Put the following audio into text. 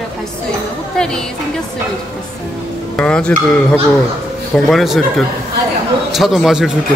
갈 수 있는 호텔이 생겼으면 좋겠어요. 강아지들하고 동반해서 이렇게 차도 마실 수 있고.